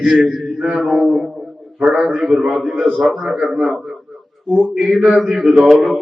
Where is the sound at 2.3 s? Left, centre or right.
Centre.